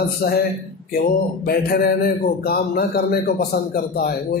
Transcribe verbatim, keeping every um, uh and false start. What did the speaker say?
नफ्स है कि वो बैठे रहने को, काम न करने को पसंद करता है। वो।